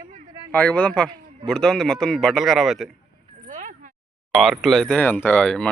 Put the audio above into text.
ఆగిపోదాం పా, బుడద ఉంది మొత్తం, బట్టలు ఖరాబ్ అవుతాయి. పార్కులో అయితే అంత.